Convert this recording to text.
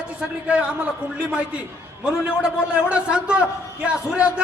सगळी काही आम्हाला कुंडली माहिती, म्हणून एवढं बोललं, एवढं सांगतो की हा सूर्यास्त.